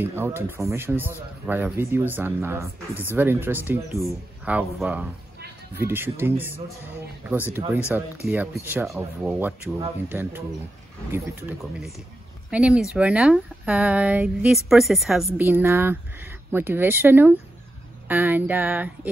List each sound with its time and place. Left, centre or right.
0.0 s speech: centre